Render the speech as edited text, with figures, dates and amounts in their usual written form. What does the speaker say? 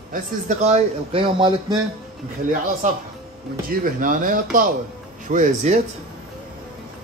هسه أصدقائي القيمة مالتنا نخليها على صفحة، ونجيب هنا الطاوه شوية زيت.